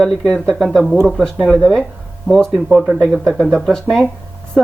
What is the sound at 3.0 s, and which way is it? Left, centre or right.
Speech, centre.